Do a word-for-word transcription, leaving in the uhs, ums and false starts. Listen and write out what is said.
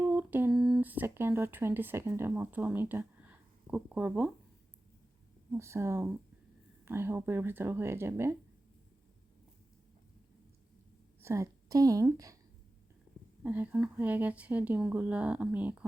Ten second আর twenty সেকেন্ডের মতো আমি এটা কুক করব। So I hope এর ভিতরে হয়ে যাবে। So I think এখন হয়ে গেছে ডিমগুলো। আমি এখন।